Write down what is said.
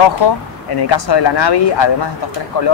Rojo. En el caso de la Navi, además de estos tres colores,